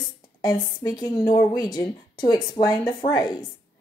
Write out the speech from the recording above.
And speaking Norwegian to explain the phrase.